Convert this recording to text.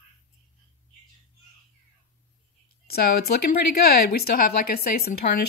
So it's looking pretty good. We still have, like I say, some tarnish.